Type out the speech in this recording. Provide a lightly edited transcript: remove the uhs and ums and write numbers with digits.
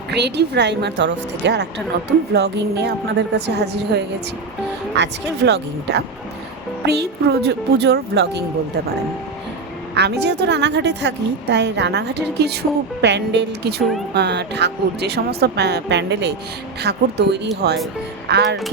Creative রাইমার তরফ থেকে আর একটা নতুন ভ্লগিং নিয়ে আপনাদের কাছে হাজির হয়ে গেছি। আজকের ভ্লগিংটা প্রি পুজোর ভ্লগিং বলতে পারেন। আমি যেহেতু রানাঘাটে থাকি, তাই রানাঘাটের কিছু প্যান্ডেল, কিছু ঠাকুর, যে সমস্ত প্যান্ডেলে ঠাকুর তৈরি হয় আর।